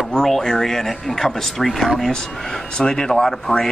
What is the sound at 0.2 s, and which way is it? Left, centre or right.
Speech, centre.